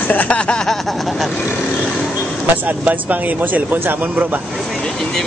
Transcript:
Mas advance pa ang imo cellphone sa amon, bro, ba? Hindi.